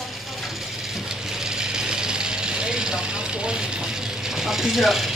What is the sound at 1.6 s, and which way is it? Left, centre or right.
Vehicle, centre.